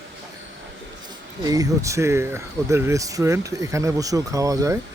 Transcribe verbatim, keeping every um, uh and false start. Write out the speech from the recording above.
এই হচ্ছে ওদের রেস্টুরেন্ট, এখানে বসেও খাওয়া যায়।